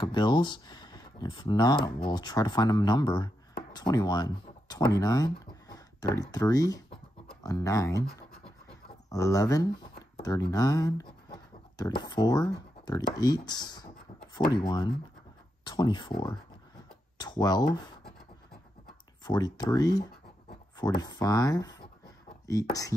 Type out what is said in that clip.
Of bills. If not, we'll try to find a number. 21, 29, 33, a 9, 11, 39, 34, 38, 41, 24, 12, 43, 45, 18.